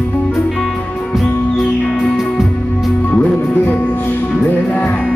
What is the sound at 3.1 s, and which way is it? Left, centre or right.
Music, left.